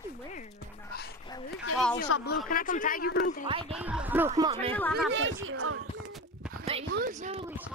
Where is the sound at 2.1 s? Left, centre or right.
Left.